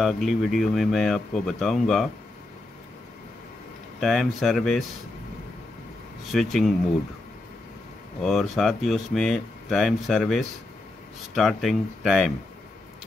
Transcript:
अगली वीडियो में मैं आपको बताऊंगा time service switching mode और साथ ही उसमें time service starting time.